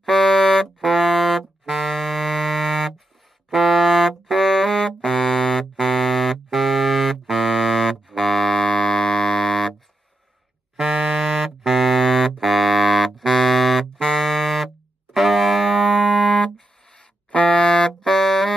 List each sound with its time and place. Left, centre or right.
0.0 s wind instrument: centre
3.4 s music: centre
4.1 s brass instrument: centre
5.5 s music: centre
10.8 s a sound: centre
12.4 s music: centre
16.3 s music: left
17.3 s music: left
17.6 s music: centre